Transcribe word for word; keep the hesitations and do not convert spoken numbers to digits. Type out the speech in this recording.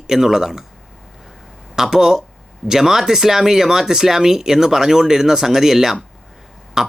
എന്നുള്ളതാണ്. അപ്പോൾ ജമാഅത്തെ ഇസ്ലാമി ജമാഅത്തെ ഇസ്ലാമി എന്ന് പറഞ്ഞുകൊണ്ടിരുന്ന സംഗതിയെല്ലാം.